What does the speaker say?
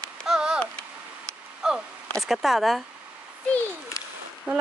Oh, oh. Oh. È scattata? Sì. Non